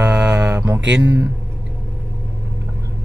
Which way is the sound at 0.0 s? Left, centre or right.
Right.